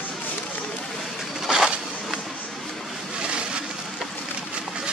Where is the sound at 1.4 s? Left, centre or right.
Right.